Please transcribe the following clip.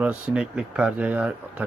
Sineklik perdeler.